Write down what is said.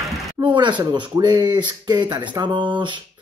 Muy buenas amigos culés, ¿qué tal estamos?